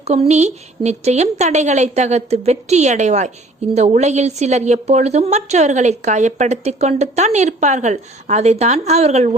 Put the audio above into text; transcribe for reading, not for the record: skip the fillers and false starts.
நீ நிச்சயம் தடைகளை தகர்த்து வெற்றி அடைவாய். இந்த உலகில் சிலர் எப்பொழுதும் மற்றவர்களை காயப்படுத்திக் கொண்டு தான் இருப்பார்கள். அதைதான் அவர்கள்.